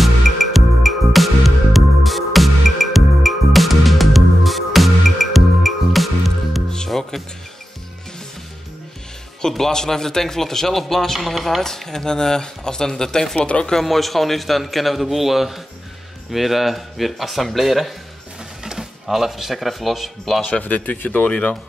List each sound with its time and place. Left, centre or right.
0.0 s music: centre
9.5 s speech: centre
11.1 s a man's voice: centre
11.6 s speech: centre
13.5 s speech: left
13.7 s a man's voice: centre
18.6 s speech: centre
20.6 s speech: left